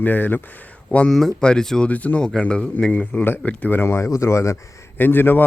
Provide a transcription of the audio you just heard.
ആയാലും വന്ന് പരിശോധിച്ച് നോക്കേണ്ടത് നിങ്ങളുടെ വ്യക്തിപരമായ ഉത്തരവാദിത്തമാണ്. എഞ്ചിന്റെ.